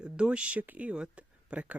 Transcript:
Дощик і от прекрасно.